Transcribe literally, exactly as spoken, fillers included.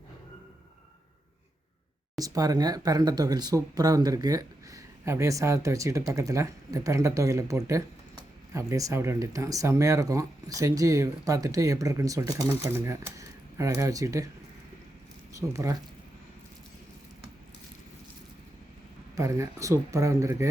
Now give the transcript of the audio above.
பாருங்கள், பிரண்டை தொகையல் சூப்பராக வந்திருக்கு. அப்படியே சாதத்தை வச்சுக்கிட்டு பக்கத்தில் இந்த பிரண்டை தொகையில போட்டு அப்படியே சாப்பிட வேண்டியது தான். செம்மையாக இருக்கும். செஞ்சு பார்த்துட்டு எப்படி இருக்குன்னு சொல்லிட்டு கமெண்ட் பண்ணுங்கள். அழகாக வச்சுக்கிட்டு சூப்பராக பாருங்கள், சூப்பராக வந்திருக்கு.